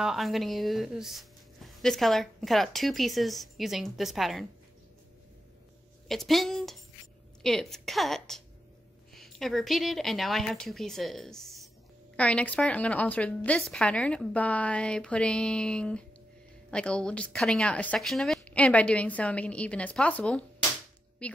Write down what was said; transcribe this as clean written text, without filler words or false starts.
I'm going to use this color and cut out two pieces using this pattern. It's pinned, it's cut, I've repeated, and now I have two pieces. Alright, next part, I'm going to alter this pattern by putting, like, just cutting out a section of it, and by doing so, I'm making it even as possible.